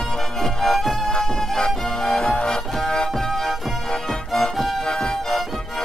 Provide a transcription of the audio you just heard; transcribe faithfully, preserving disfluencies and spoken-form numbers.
(no speech)